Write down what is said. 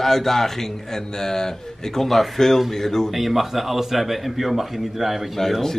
Uitdaging en ik kon daar veel meer doen. En je mag daar alles draaien. Bij NPO mag je niet draaien wat je wil.